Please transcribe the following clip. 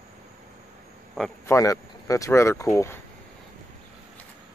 I find that's rather cool.